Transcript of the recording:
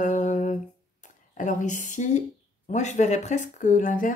Alors ici, moi je verrais presque l'inverse.